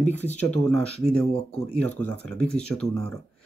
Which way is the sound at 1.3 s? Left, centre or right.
Left.